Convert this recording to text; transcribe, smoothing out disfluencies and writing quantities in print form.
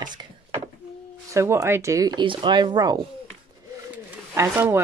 So what I do is I roll. As I'm